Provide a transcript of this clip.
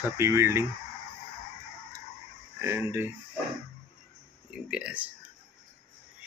P building and gas.